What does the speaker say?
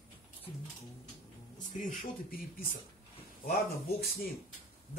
Скриншоты переписок. Ладно, бог с ним.